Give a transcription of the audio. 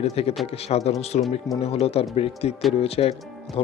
থেকে তাকে সাধারণ শ্রমিক মনে হলেও তার ব্যক্তিত্বে রয়েছে এক।